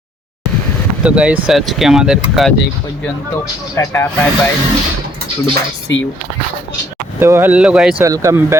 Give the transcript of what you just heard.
তো গাইস, আজকে আমাদের কাজ এই পর্যন্ত। Tata, bye bye, good bye, see you. তো hello guys, welcome back.